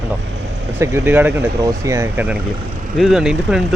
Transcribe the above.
ഉണ്ടോ? ഒരു സെക്യൂരിറ്റി ഗാർഡൊക്കെ ഉണ്ട് ക്രോസ് ചെയ്യാനൊക്കെ ആണെങ്കിൽ. ഇത് കണ്ടോ, ഇതിന്റെ ഫ്രണ്ട്.